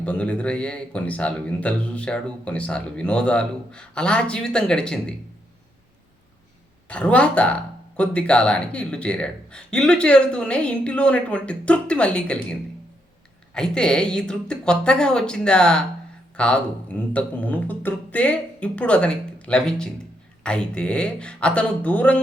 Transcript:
ఇబ్బందులు ఎదురయ్యాయి, కొన్నిసార్లు వింతలు చూశాడు, కొన్నిసార్లు వినోదాలు, అలా జీవితం గడిచింది. తరువాత కొద్ది కాలానికి ఇల్లు చేరాడు. ఇల్లు చేరుతూనే ఇంటిలో ఉన్నటువంటి తృప్తి మళ్ళీ కలిగింది. అయితే ఈ తృప్తి కొత్తగా వచ్చిందా? కాదు, ఇంతకు మునుపు తృప్తే ఇప్పుడు అతనికి లభించింది. అయితే అతను దూరం.